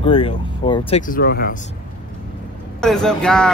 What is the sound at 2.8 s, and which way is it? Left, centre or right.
Speech, centre.